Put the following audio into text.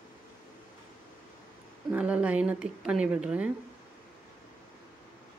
நல்லா லைனை திக் பண்ணி விடுறேன்.